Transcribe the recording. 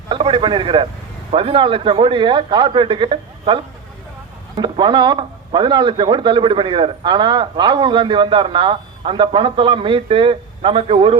தள்ளுபடி பண்ணிருக்கிறார். 14 லட்சம் கோடியை கார்பரேட்டுக்கு அந்த பணம் 14 லட்சம் கோடி தள்ளுபடி பண்ணிக்கிறார். ஆனா ராகுல் காந்தி வந்தாருன்னா அந்த பணத்தெல்லாம் மீட்டு நமக்கு ஒரு